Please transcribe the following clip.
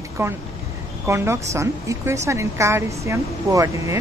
Conduction equation in Cartesian coordinate.